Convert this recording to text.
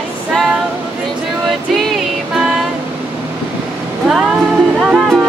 Myself into a demon. La, la, la.